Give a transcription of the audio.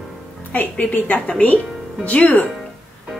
はい、repeat after me. 10。